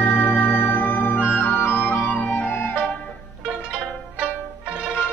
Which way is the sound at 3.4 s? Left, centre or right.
Centre.